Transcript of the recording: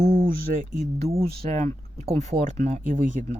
Дуже і дуже комфортно і вигідно.